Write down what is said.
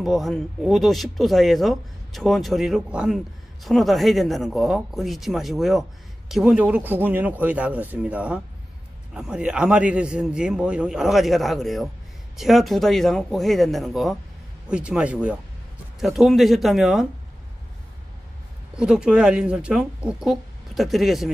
뭐 한 5도 10도 사이에서 저온 처리를 한 서너 달 해야 된다는 거, 그건 잊지 마시고요. 기본적으로 구근류는 거의 다 그렇습니다. 아마리리스인지 뭐 이런 여러 가지가 다 그래요. 제가 2달 이상은 꼭 해야 된다는 거 잊지 마시고요. 자, 도움 되셨다면 구독, 좋아요, 알림 설정 꾹꾹 부탁드리겠습니다.